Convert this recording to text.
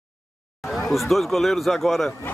Os dois goleiros agora.